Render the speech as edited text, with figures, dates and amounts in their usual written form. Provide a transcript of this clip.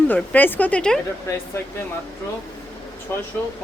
সুন্দর। প্রাইস কত এটা? এটার প্রাইস থাকবে মাত্র 600।